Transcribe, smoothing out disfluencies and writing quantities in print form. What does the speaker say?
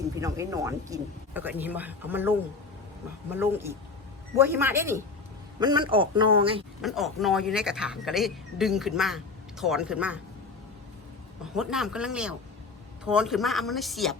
พี่น้องไอ้หนอนกิน แล้วก็นี่เห็นบ่เอามาลง มาลงอีก บัวหิมะได้นี่ มันออกนอไง มันออกนออยู่ในกระถางก็เลยดึงขึ้นมา ถอนขึ้นมา หดน้ำกำลังแล้ว ถอนขึ้นมาเอามันเสียบ